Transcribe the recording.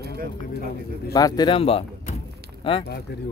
Barter ham bor. Ha? Barter yo'q.